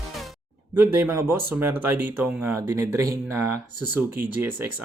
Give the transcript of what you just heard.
Good day mga boss. So meron tayo ditong dinedrain na Suzuki GSX.